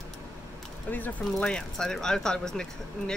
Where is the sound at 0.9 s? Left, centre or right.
Left.